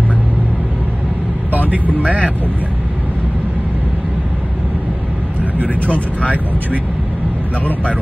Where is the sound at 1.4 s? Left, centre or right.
Right.